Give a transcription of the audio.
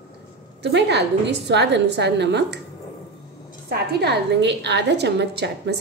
तो मैं डाल दूंगी स्वाद अनुसार नमक, साथ ही डाल देंगे आधा चम्मच चाट मसाला।